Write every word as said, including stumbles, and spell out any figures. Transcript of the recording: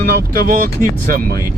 На оптоволокні це ми.